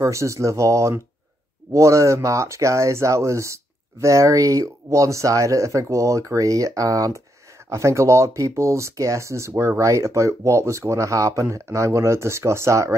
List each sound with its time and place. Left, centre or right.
0.0 s speech: right
7.7 s speech: right